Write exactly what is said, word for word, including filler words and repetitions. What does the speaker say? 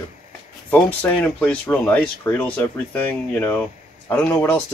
Foam staying in place real nice, cradles everything, you know. I don't know what else to